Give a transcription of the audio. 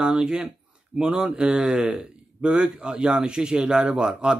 Yəni ki, bunun böyük yəni ki, şeyləri var.